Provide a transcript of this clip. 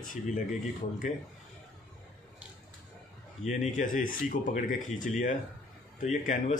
अच्छी भी लगेगी खोल के, ये नहीं कि ऐसे इसी को पकड़ के खींच लिया। तो ये कैनवस।